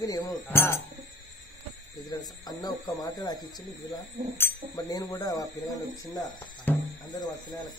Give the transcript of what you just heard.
ఏమో అన్న ఒక్క మాట నాకు ఇచ్చింది పిల్ల. మరి నేను కూడా ఆ పిల్లలు చిన్న అందరూ ఆ పిల్లల.